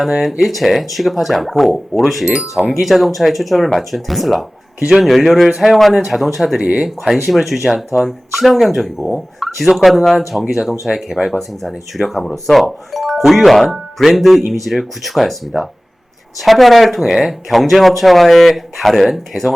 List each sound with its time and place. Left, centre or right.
0.0 s speech: centre
10.5 s speech: centre
19.3 s speech: right